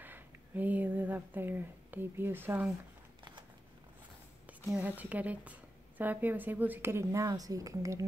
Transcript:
Really love their debut song. Just knew I had to get it. So happy I was able to get it now so you can get